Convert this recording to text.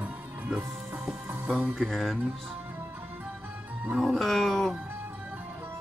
The Funkins. Although,